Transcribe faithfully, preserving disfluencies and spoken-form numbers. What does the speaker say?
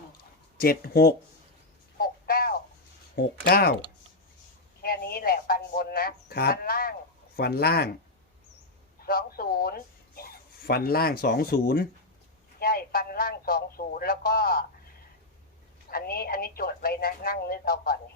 เจ็ดหก หกเก้า หกเก้า แค่นี้แหละฟันบนนะ ครับ ฟันล่าง ฟันล่าง สองศูนย์ ฟันล่างสองศูนย์ ใช่ฟันล่างสองศูนย์แล้วก็ อันนี้อันนี้จดไว้นะ นั่งนึกเอาก่อน